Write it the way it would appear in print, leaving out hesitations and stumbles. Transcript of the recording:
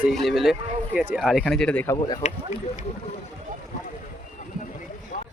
সেই লেভেলে, ঠিক আছে। আর এখানে যেটা দেখাবো দেখো।